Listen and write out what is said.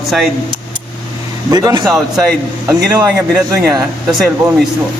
Outside. Di ko na sa outside. Ang ginawa niya, binato niya sa cellphone mismo.